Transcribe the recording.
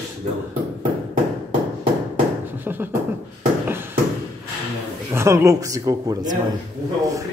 Glupko si ko kurac, manje.